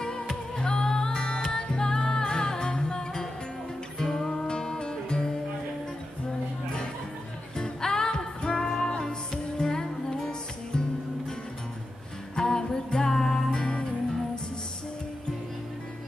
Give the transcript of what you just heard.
On my mind forever. I would cross the endless sea. I would die in ecstasy.